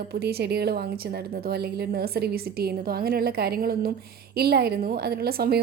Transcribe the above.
പുതിയ ചെടികൾ വാങ്ങിച്ച് നടുന്നതോ അല്ലെങ്കിൽ നഴ്സറി വിസിറ്റ് ചെയ്യുന്നതോ അങ്ങനെയുള്ള കാര്യങ്ങളൊന്നും ഇല്ലായിരുന്നു. അതിനുള്ള സമയം.